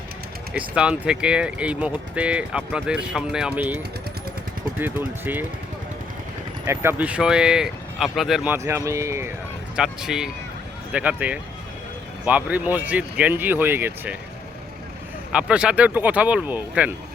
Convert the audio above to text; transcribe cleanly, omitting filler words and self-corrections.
স্থান থেকে এই মুহূর্তে আপনাদের সামনে আমি ফুটিয়ে তুলছি। একটা বিষয়ে আপনাদের মাঝে আমি চাচ্ছি দেখাতে, বাবরি মসজিদ গেঞ্জি হয়ে গেছে। আপনার সাথে একটু কথা বলবো, উঠেন।